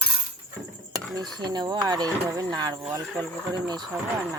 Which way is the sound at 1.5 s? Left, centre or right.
Centre.